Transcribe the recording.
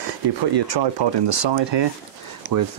You put your tripod in the side here with